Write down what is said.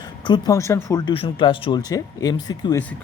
Truth function full tuition class চলছে, MCQ SCQ.